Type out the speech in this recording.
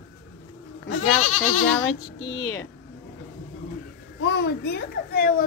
Козявочки. Мама, ты какая.